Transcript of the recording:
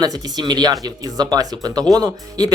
11,7 мільярдів із запасів Пентагону і